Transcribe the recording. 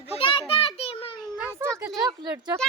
Chocolate chocolate.